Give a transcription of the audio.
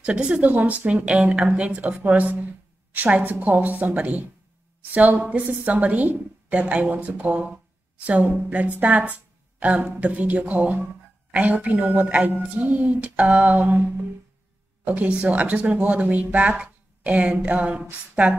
So this is the home screen, and I'm going to, of course, try to call somebody. So this is somebody that I want to call. So let's start the video call. I hope you know what I did. Okay, so I'm just going to go all the way back and start.